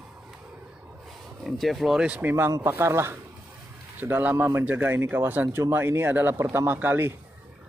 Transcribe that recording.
Encik Floris memang pakar lah. Sudah lama menjaga ini kawasan. Cuma ini adalah pertama kali.